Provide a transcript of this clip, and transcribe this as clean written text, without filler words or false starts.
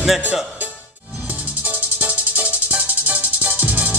Next up.